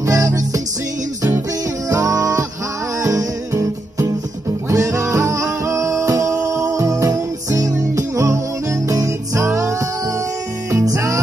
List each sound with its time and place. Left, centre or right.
0.0 s music: right
1.9 s music: right